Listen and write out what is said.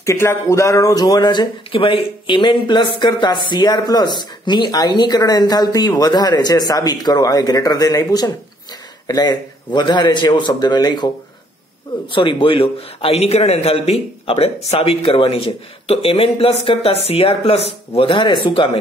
કેટલાક ઉદાહરણો જોવાના છે કે ભાઈ, Mn plus કરતા Cr plus ની આયનીકરણ એન્થાલ્પી વધારે છે, સાબિત કરો. આ ગ્રેટર ધેન આપ્યું છે ને, એટલે વધારે છે એવો શબ્દ મેં લખ્યો, સોરી, બોલ્યો. આયનીકરણ એન્થાલ્પી આપણે સાબિત કરવાની છે. તો Mn plus કરતા Cr plus વધારે શું કામે?